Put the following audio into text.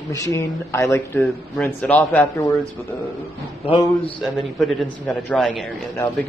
Machine. I like to rinse it off afterwards with a hose, and then you put it in some kind of drying area. Now, a big